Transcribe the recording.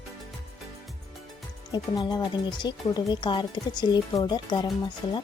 இப்போ நல்லா வதங்கிடுச்சு. கூடவே காரத்துக்கு சில்லி பவுடர், கரம் மசாலா,